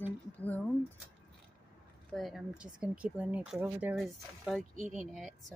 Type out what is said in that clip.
Bloomed, but I'm just gonna keep letting it grow. There was a bug eating it, so.